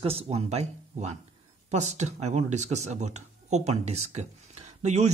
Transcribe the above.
Discuss one by one. First, I want to discuss about open disc. Now,